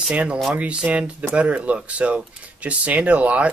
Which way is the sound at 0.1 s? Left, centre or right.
Centre.